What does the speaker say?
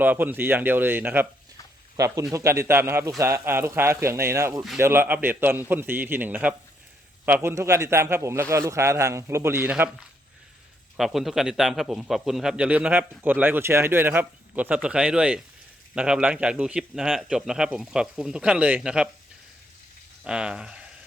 รอพ่นสีอย่างเดียวเลยนะครับ ขอบคุณทุกการติดตามนะครับ ลูกค้าเครื่องในนะเดี๋ยวเราอัปเดตตอนพ่นสีอีกทีหนึ่งนะครับ ขอบคุณทุกการติดตามครับผมแล้วก็ลูกค้าทางลพบุรีนะครับ ขอบคุณทุกการติดตามครับผมขอบคุณครับอย่าลืมนะครับ กดไลค์กดแชร์ให้ด้วยนะครับ กด subscribe ให้ด้วย นะครับ หลังจากดูคลิปนะฮะจบนะครับ ผมขอบคุณทุกท่านเลยนะครับ